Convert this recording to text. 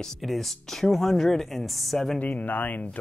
It is $279.